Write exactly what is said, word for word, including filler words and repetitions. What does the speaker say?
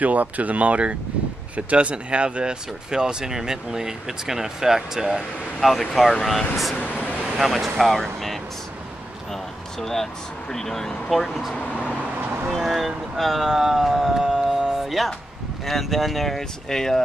Fuel up to the motor. If it doesn't have this or it fails intermittently, it's gonna affect uh, how the car runs, how much power it makes. Uh, so that's pretty darn important. And uh, yeah, and then there's a uh,